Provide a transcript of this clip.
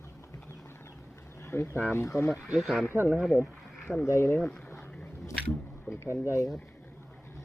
มีสามประมาณมีสามชั้นนะครับผมชั้นใหญ่เลยครับ เป็นแผ่นใหญ่ครับ